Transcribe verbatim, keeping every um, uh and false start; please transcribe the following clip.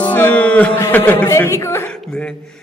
Very good. 네.